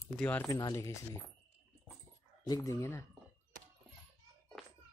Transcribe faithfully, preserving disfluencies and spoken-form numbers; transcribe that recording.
दीवार पे ना लिखे इसलिए लिख देंगे ना।